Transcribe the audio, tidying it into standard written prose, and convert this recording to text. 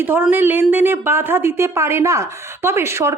ধরনের লেনদেনে বাধা দিতে পারে না। তবে সরকার।